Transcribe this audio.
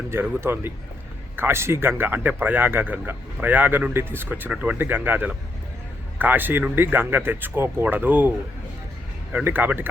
జరుగుతోంది. కాశీ గంగ అంటే ప్రయాగ గంగ, ప్రయాగ నుండి తీసుకొచ్చినటువంటి గంగాజలం. కాశీ నుండి గంగ తెచ్చుకోకూడదు ఏమండి. కాబట్టి.